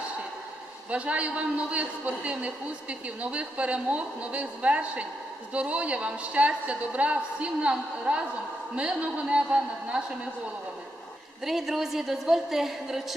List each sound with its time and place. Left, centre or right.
0.9 s a woman's voice: centre
11.4 s a woman's voice: centre